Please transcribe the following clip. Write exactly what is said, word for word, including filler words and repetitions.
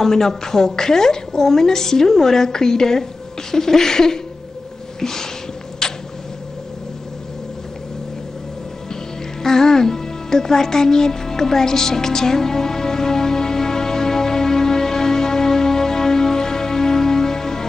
Ամենափոքր ու ամենասիրուն մորաքույրը։ Ան, դուք Վարդանի հետ կբարիշեք, չէ՞։